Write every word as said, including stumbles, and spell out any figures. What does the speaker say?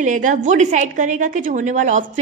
लेगा वो डिसाइड करेगा कि जो होने वाला ऑफस्प्रिंग।